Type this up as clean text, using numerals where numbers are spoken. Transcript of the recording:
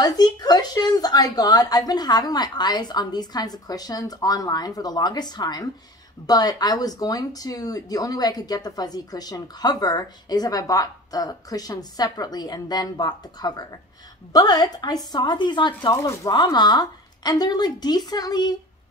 Fuzzy cushions I got. I've been having my eyes on these kinds of cushions online for the longest time, but I was going to, the only way I could get the fuzzy cushion cover is if I bought the cushion separately and then bought the cover. But I saw these on Dollarama and they're like decently